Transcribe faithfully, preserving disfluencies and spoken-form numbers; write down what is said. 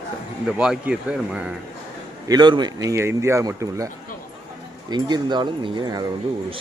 இந்த பாக்கியத்தை நம்ம எல்லோருமே, நீங்கள் இந்தியா மட்டும் இல்லை, எங்கே இருந்தாலும் நீங்கள் அதை வந்து ஒரு.